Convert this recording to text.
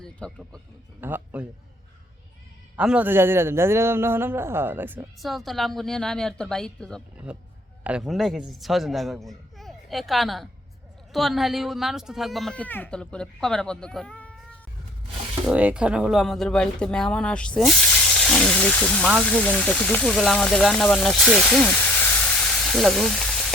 ঠক ঠক করতে করতে। হ্যাঁ, ওই যে। আমরা তো জাজিরা যাম, জাজিরা যাম না হন আমরা। হ্যাঁ, দেখছো। চল তাহলে আমগো নিয়ে না, আমি আর তোর বাইর তো যাব। আরে হুন্ডাই খেয়েছি ছজন জায়গা বলে। এ কানা তোর নাহলে ওই মানুষ তো থাকবো আমার কেতলে তলে পরে কবারা বন্ধ কর। তো এখানে হলো আমাদের বাড়িতে মেহমান আসছে, আমি হলো একটু মাছ ভেজে নিতেছি। দুপুরবেলা আমাদের রান্না বান্না শেষ। হ্যাঁ লাগো।